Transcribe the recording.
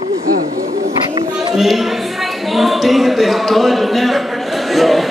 Não tem repertório, né?